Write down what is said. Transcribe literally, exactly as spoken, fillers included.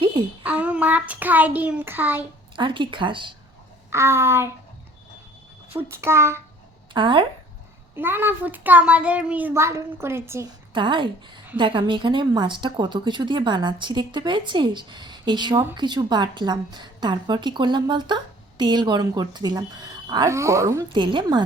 কি? আমি মাছ খাই, ডিম খাই। আর কি খাস? আর ফুচকা। আর? না না, ফুচকা আমাদের মিস বারণ করেছে। তাই? দেখ, আমি এখানে মাছটা কত কিছু দিয়ে বানাচ্ছি, দেখতে পেয়েছিস? এই সব কিছু বাটলাম, তারপর কি করলাম বলতো? তেল গরম করতে দিলাম, আর গরম তেলে মাছ।